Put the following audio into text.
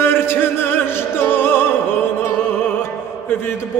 Смерть неждана від.